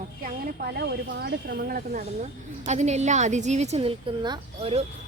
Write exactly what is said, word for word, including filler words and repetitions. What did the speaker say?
ഒക്കെ അങ്ങനെ പല ഒരുപാട് ശ്രമങ്ങളൊക്കെ നടന്ന് അതിനെല്ലാം അതിജീവിച്ച് നിൽക്കുന്ന ഒരു.